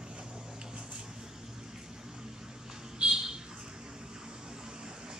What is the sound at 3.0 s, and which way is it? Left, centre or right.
Bird, right.